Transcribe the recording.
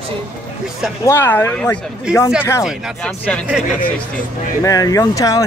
Wow, like young talent. Yeah, I'm 17, not 16. Man, young talent.